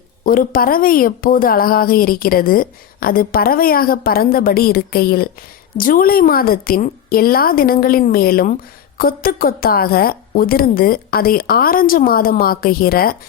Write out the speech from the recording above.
ஒரு பறவை எப்போது அழகாக இருக்கிறது? அது பறவையாக பறந்தபடி இருக்கையில். ஜூலை மாதத்தின் எல்லா தினங்களின் மேலும் கொத்து கொத்தாக உதிர்ந்து அதை ஆரஞ்சு மாதமாக்குகிற.